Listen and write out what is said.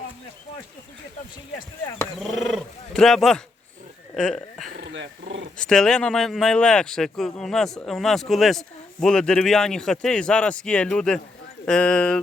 Не хочете, ході, там ще є стреми. Треба. Стелина найлегше. У нас колись були дерев'яні хати, і зараз є люди.